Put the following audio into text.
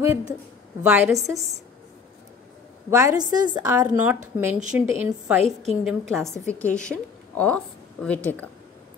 With viruses. Viruses are not mentioned in five kingdom classification of Whittaker.